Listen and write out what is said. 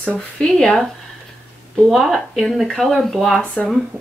Sophia in the color Blossom.